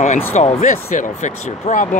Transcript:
Install this, it'll fix your problem.